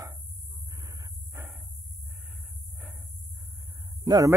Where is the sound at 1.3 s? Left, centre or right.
Right.